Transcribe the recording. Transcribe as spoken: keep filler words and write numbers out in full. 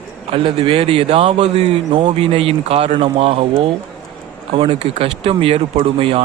அல்லது வேறு ஏதாவது நோவினையின் காரணமாகவோ அவனுக்கு கஷ்டம் ஏற்படுமையானால்.